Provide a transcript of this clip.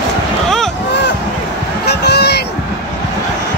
Come on!